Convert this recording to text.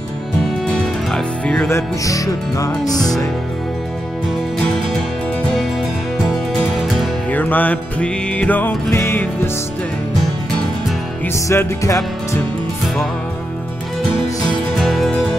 I fear that we should not sail. Hear my plea, don't leave this day, he said to Captain Fox.